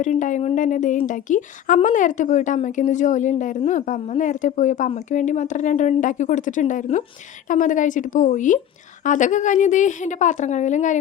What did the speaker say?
ഉണ്ടായത് കൊണ്ട് തന്നെ ദേ ഉണ്ടാക്കി. അമ്മ നേരത്തെ പോയിട്ട് അമ്മയ്ക്കിന്ന് ജോലി ഉണ്ടായിരുന്നു. അപ്പോൾ അമ്മ നേരത്തെ പോയി. അപ്പോൾ അമ്മയ്ക്ക് വേണ്ടി മാത്രം രണ്ടെണ്ണം ഉണ്ടാക്കി കൊടുത്തിട്ടുണ്ടായിരുന്നു. അമ്മ അത് കഴിച്ചിട്ട് പോയി. അതൊക്കെ കഴിഞ്ഞ് ദേ എന്റെ പാത്രം കഴുകലും.